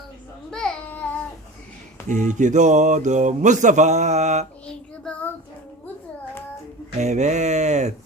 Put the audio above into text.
Ben. İyi ki doğdun Mustafa. İyi ki doğdun Mustafa. Evet.